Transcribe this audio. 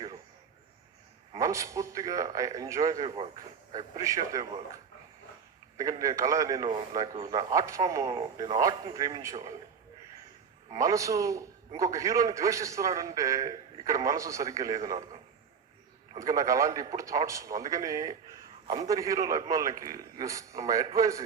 Hero. మనస్ఫూర్తిగా I enjoy their work, I appreciate their work. ఎందుకంటే నేను కళ, నేను నాకు నా ఆర్ట్ ఫామ్, నేను ఆర్ట్ని ప్రేమించేవాడిని. మనసు ఇంకొక హీరోని ద్వేషిస్తున్నాడంటే ఇక్కడ మనసు సరిగ్గా లేదని అర్థం. అందుకని నాకు అలాంటి ఎప్పుడు థాట్స్. అందుకని అందరి హీరోల అభిమానులకి my advice.